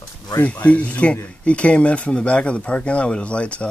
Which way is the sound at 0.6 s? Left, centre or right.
Centre.